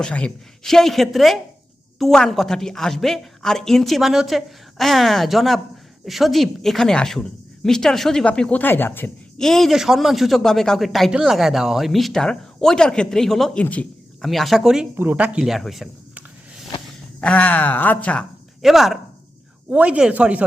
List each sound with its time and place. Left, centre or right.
0.0 s speech: centre
0.6 s a woman's voice: centre
8.2 s speech: left
8.6 s speech: left
9.4 s speech: centre
9.7 s a woman's voice: centre
12.2 s speech: centre
13.5 s speech: left
14.2 s a woman's voice: centre
15.1 s speech: right
15.4 s a woman's voice: centre
17.2 s speech: left
18.6 s a woman's voice: centre
19.7 s speech: right